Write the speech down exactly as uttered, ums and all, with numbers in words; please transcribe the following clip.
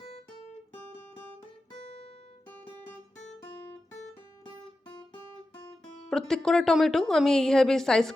প্রত্যেক কটা টমেটো আমি এইভাবে সাইজ।